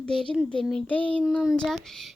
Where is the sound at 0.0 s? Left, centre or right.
Centre.